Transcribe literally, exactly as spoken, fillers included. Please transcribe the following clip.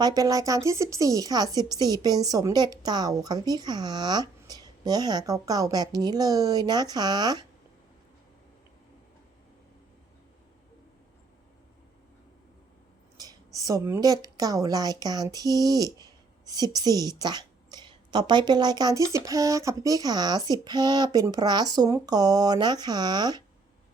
ไปเป็นรายการที่ สิบสี่ ค่ะ สิบสี่ เป็นสมเด็จเก่าค่ะพี่ๆขา เนื้อหาเก่าๆแบบนี้เลยนะคะ สมเด็จเก่ารายการที่ สิบสี่จ้ะ ต่อไปเป็นรายการที่ สิบห้า ค่ะพี่ๆขา สิบห้า เป็นพระซุ้มกอนะคะ